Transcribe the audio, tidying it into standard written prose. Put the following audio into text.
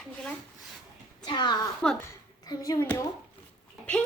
잠시만. 자, 한번 잠시만요.